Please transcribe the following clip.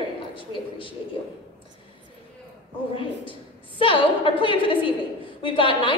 Very much. We appreciate you. All right. So, our plan for this evening. We've got 9